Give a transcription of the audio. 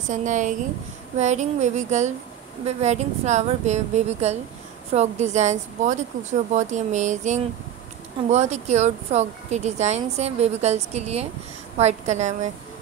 पसंद आएगी। Wedding baby girl, wedding flower baby girl frock designs बहुत ही खूबसूरत, बहुत ही अमेजिंग, बहुत ही क्यूट फ्रॉक के डिज़ाइंस हैं बेबी गर्ल्स के लिए वाइट कलर में।